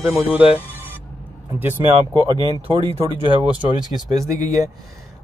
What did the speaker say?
पे मौजूद है, जिसमें आपको अगेन थोड़ी थोड़ी जो है वो स्टोरेज की स्पेस दी गई है।